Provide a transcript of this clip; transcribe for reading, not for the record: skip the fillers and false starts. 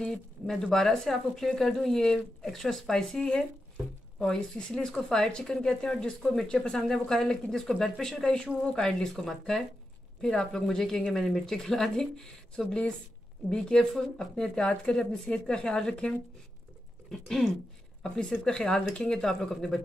मैं दोबारा से आपको क्लियर कर दूं, ये एक्स्ट्रा स्पाइसी है और इसलिए इसको फायर चिकन कहते हैं। और जिसको मिर्चें पसंद है वो खाए, लेकिन जिसको ब्लड प्रेशर का इशू हो वो काइंडली इसको मत खाए, फिर आप लोग मुझे कहेंगे मैंने मिर्चें खिला दी। So please be careful, अपने एहतियात करें, अपनी सेहत का ख्याल रखें। अपनी सेहत का ख्याल रखेंगे तो आप लोग अपने बच्चों।